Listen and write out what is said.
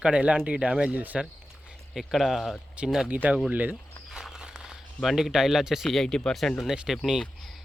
ఇక్కడ ఎలాంటి డ్యామేజ్ లేదు సార్, ఎక్కడ చిన్న గీత కూడా లేదు. బండికి టైర్లు వచ్చేసి 80% ఉన్నాయి. స్టెప్ని.